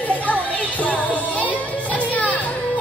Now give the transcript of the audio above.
可以跟我们一起。